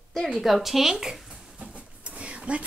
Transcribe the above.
There you go, Tink. Let's